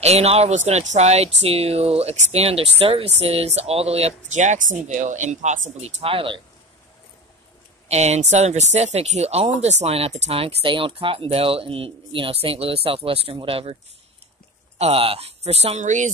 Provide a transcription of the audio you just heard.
A&R was going to try to expand their services all the way up to Jacksonville and possibly Tyler. And Southern Pacific, who owned this line at the time, because they owned Cottonbelt and, you know, St. Louis, Southwestern, whatever, for some reason,